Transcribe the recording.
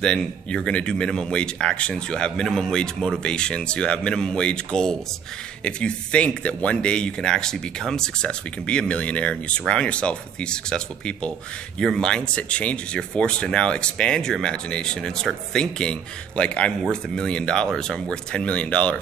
Then you're going to do minimum wage actions. You'll have minimum wage motivations. You'll have minimum wage goals. If you think that one day you can actually become successful, you can be a millionaire, and you surround yourself with these successful people, your mindset changes. You're forced to now expand your imagination and start thinking like, I'm worth $1 million, I'm worth $10 million.